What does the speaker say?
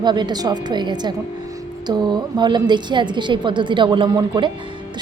এটা সফট হয়ে গেছে এখন। তো ভাবলাম দেখি আজকে সেই পদ্ধতিটা অবলম্বন করে। তো।